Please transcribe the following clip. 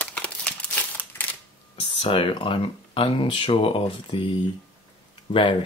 So I'm unsure of the rarity.